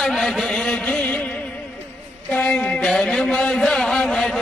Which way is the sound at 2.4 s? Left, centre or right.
Centre.